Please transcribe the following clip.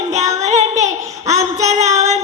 खांद्यावर हंडे. आमच्या रावण.